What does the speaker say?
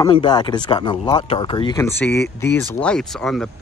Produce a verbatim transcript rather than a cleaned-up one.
Coming back, it has gotten a lot darker. You can see these lights on the